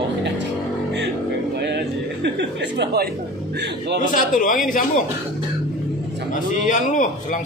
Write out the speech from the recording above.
Lu satu doang ini disambung. Kasian lu, selang.